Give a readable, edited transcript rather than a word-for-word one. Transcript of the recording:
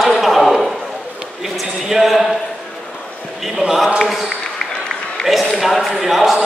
Bauen. Ich zitiere: Lieber Markus, besten Dank für die Ausnahme.